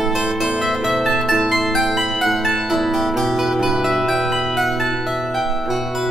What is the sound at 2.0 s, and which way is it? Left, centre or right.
Harp, centre.